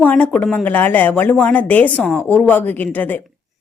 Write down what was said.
வலுவான குடும்பங்களால வலுவான தேசம் உருவாகுகின்றது.